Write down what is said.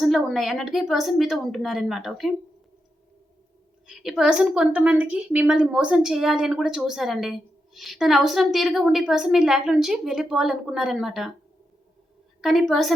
పర్సన్లో ఉన్నాయి అన్నట్టుగా ఈ పర్సన్ మీతో ఉంటున్నారనమాట. ఓకే. ఈ పర్సన్ కొంతమందికి మిమ్మల్ని మోసం చేయాలి అని కూడా చూసారండి. తన అవసరం తీరుగా ఉండి ఈ పర్సన్ మీ లైఫ్లో నుంచి వెళ్ళిపోవాలనుకున్నారనమాట. కానీ ఈ పర్సన్